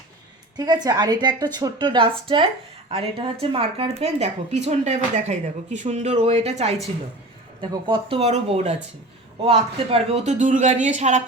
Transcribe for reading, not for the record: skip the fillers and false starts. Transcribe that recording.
ঠিক আছে। আর এটা একটা ছোট্ট ডাস্টার, আর এটা হচ্ছে মার্কার পেন। দেখো পিছনটা এবার দেখাই, দেখো কি সুন্দর ও এটা চাইছিল। দেখো কত বড় বোর্ড আছে, ও আঁকতে পারবে। ও তো দুর্গা নিয়ে সারা।